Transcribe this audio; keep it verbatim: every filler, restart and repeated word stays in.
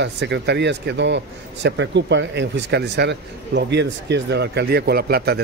Secretarías que no se preocupan en fiscalizar los bienes que es de la alcaldía con la plata de